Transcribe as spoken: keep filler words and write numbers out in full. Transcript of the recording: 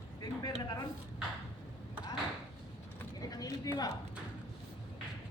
Timber na karon. Ha? Ini kang L D ba?